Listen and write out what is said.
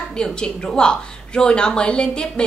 điều chỉnh rũ bỏ, rồi nó mới lên tiếp.